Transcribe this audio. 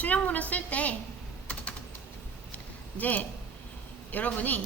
출력문을 쓸 때 이제 여러분이.